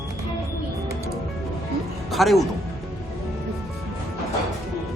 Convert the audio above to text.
카레 우동.